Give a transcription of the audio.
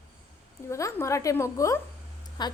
ಇವಾಗ ಮರಾಠಿ ಮೊಗ್ಗು.